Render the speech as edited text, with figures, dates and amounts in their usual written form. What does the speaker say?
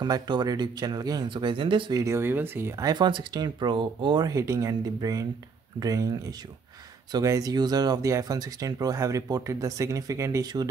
Welcome back to our YouTube channel again. So guys, in this video we will see iPhone 16 Pro overheating and the brain draining issue. So guys, users of the iPhone 16 Pro have reported the significant issue.